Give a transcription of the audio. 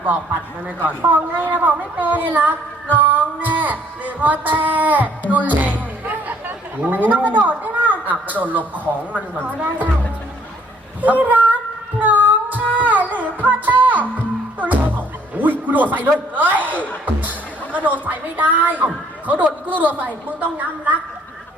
บอกปัดมันไปก่อน บอกไงนะบอกไม่เป็น ที่รักน้องแน่หรือพ่อแต่นุ่นเล็ง ทำไมจะต้องกระโดดด้วยล่ะ อ่ะกระโดดหลบของมันก่อน อ๋อได้ได้ที่รักน้องแม่หรือพ่อแต้ตัวเล็ก อุ้ยกูโดดใส่เลย เฮ้ยมึงกระโดดใส่ไม่ได้ เอ้าเขาโดดกูต้องโดดใส่ มึงต้องย้ำรัก